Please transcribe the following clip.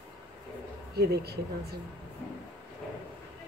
ये देखिए नाज़रीन।